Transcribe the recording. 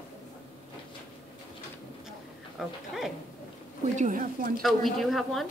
Okay. We do have one. Oh, we do have one?